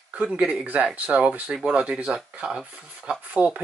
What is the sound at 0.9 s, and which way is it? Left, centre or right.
Speech, right.